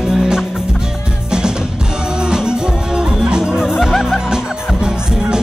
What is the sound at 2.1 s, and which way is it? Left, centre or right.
Music, centre.